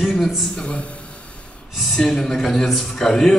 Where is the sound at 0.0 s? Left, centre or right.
Centre.